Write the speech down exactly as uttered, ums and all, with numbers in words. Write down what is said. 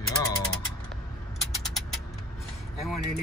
Joo. I want.